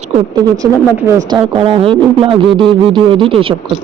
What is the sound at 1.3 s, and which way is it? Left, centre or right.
Speech, centre.